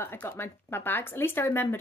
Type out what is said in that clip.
I got my bags. At least I remembered.